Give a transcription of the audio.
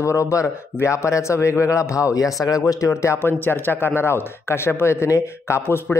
बरोबर व्यापाऱ्याचा वेगवेगळा भाव, या सगळ्या गोष्टीवरती आपण चर्चा करणार आहोत. कशा पद्धतीने कापूस पुढे.